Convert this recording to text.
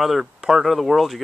Other part of the world, you